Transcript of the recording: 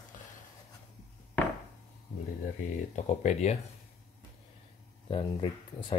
Beli dari Tokopedia dan rig saya.